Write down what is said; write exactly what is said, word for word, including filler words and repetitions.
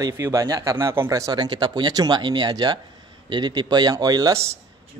Review banyak karena kompresor yang kita punya cuma ini aja. Jadi tipe yang oilless.